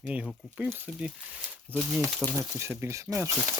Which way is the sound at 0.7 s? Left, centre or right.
Right.